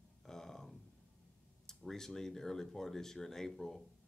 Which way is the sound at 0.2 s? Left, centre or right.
Centre.